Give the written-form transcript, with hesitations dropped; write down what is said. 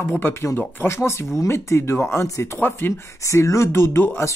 Arbre au papillon d'or. Franchement, si vous vous mettez devant un de ces trois films, c'est le dodo.